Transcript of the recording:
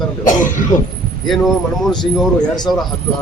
ಏನು ಮನಮೋಹನ್ ಸಿಂಗ್ ಅವರು 2010.